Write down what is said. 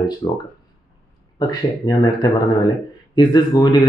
ആലോചിച്ച് നോക്കുക. പക്ഷേ ഞാൻ നേരത്തെ പറഞ്ഞ പോലെ, is this going to